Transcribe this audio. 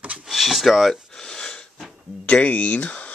She's got gain.